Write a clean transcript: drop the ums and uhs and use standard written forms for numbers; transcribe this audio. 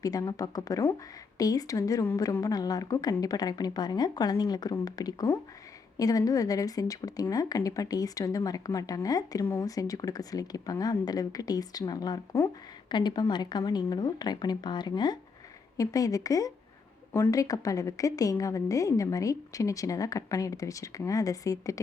தாங்க பார்க்க போகிறோம். டேஸ்ட் வந்து ரொம்ப ரொம்ப நல்லாயிருக்கும். கண்டிப்பாக ட்ரை பண்ணி பாருங்கள். குழந்தைங்களுக்கு ரொம்ப பிடிக்கும். இதை வந்து ஒரு தடவை செஞ்சு கொடுத்தீங்கன்னா கண்டிப்பாக டேஸ்ட் வந்து மறக்க மாட்டாங்க. திரும்பவும் செஞ்சு கொடுக்க சொல்லி கேட்பாங்க. அந்தளவுக்கு டேஸ்ட் நல்லாயிருக்கும். கண்டிப்பாக மறக்காமல் நீங்களும் ட்ரை பண்ணி பாருங்கள். இப்போ இதுக்கு 1.5 கப் அளவுக்கு தேங்காய் வந்து இந்த மாதிரி சின்ன சின்னதாக கட் பண்ணி எடுத்து வச்சுருக்கேங்க. அதை சேர்த்துட்டு.